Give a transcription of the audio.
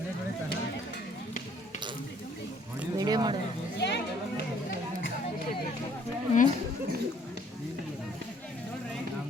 Video ಮಾಡು. ಹ್ಞೂ.